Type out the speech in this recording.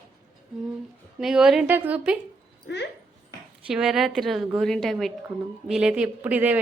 నీ గోరింటాకు చూపి. శివరాత్రి రోజు గోరింటాకు పెట్టుకున్నాం. వీలైతే ఎప్పుడు ఇదే.